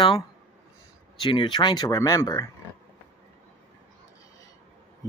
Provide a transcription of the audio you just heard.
Junior trying to remember.